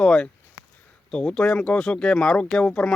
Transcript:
હોય તો હું તો એમ કહું છું કે મારું કહેવું પ્રમાણે.